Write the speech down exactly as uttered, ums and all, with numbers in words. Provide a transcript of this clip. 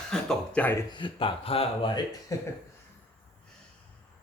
ตกใจตากผ้าไว้